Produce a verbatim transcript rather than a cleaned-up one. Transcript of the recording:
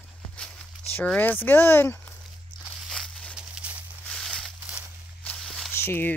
Sure is good. Shoot.